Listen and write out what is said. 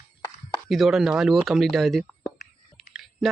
இதோட 4 over complete ஆகுது.